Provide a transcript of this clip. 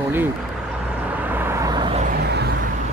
Ҷониб.